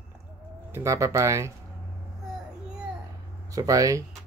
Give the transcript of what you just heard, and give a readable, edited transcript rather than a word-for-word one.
跟大家拜拜，说拜。